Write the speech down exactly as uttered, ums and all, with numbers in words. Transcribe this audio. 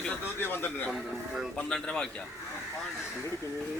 പന്ത്രണ്ടര. പന്ത്രണ്ടര ബാക്കിയാ.